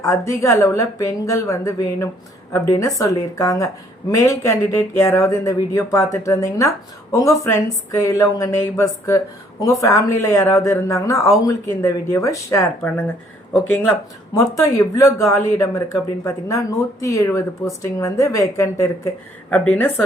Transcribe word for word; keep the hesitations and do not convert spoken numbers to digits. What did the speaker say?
அதிக அளவில் பெண்கள் வந்து வேணும் அப்படின்னு சொல்லியிருக்காங்க. மேல் கேண்டிடேட் யாராவது இந்த வீடியோ பார்த்துட்டு இருந்தீங்கன்னா, உங்கள் ஃப்ரெண்ட்ஸ்க்கு இல்லை உங்கள் நெய்பர்ஸ்க்கு, உங்கள் ஃபேமிலியில் யாராவது இருந்தாங்கன்னா அவங்களுக்கு இந்த வீடியோவை ஷேர் பண்ணுங்கள், ஓகேங்களா? மொத்தம் எவ்வளோ காலி இடம் இருக்குது அப்படின்னு பார்த்தீங்கன்னா, நூற்றி எழுபது போஸ்டிங் வந்து வேக்கண்ட் இருக்குது அப்படின்னு.